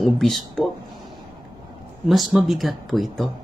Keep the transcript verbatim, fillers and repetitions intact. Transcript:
Obispo. Mas mabigat po ito.